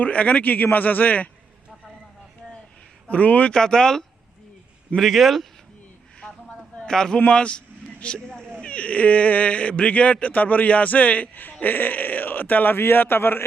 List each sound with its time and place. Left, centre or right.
0.0 s a man's voice: left
3.1 s speech: left
3.5 s a man's voice: centre
6.1 s a sound: centre
7.3 s a man's voice: left